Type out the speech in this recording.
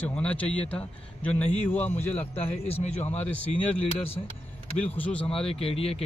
होना चाहिए था, जो नहीं हुआ। मुझे लगता है इसमें जो हमारे सीनियर लीडर्स हैं, बिलखुसूस हमारे KDA के।